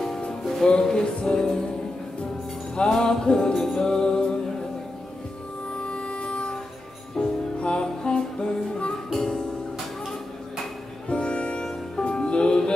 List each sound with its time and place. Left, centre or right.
0.7 s music: left
2.7 s music: left
3.5 s music: centre
3.8 s music: left
5.8 s music: left
7.2 s music: centre
7.5 s music: left
8.4 s music: left
11.1 s music: left